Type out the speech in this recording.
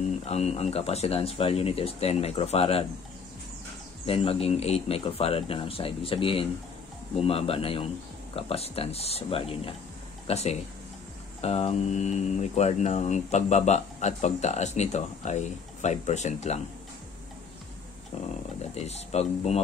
Ang capacitance value nito is 10 microfarad. Then maging 8 microfarad na lang siya. Ibig sabihin, bumaba na yung capacitance value niya. Kasi ang required ng pagbaba at pagtaas nito ay 5% lang. So that is pag bumaba